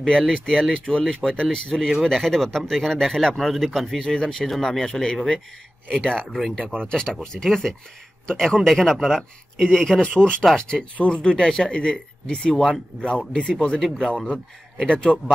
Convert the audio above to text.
42, 43, 44, 45, 46 এভাবে দেখাইতে পারতাম। তো এখানে দেখাইলে আপনারা যদি কনফিউজ হয়ে যান, সেজন্য আমি আসলে এইভাবে এটা ড্রয়িংটা করার চেষ্টা করছি, ঠিক আছে? তো এখন দেখেন আপনারা, এই যে এখানে সোর্সটা আসছে, সোর্স দুইটা এসে এই যে DC 1 ground, DC positive ground, অর্থাৎ এটা।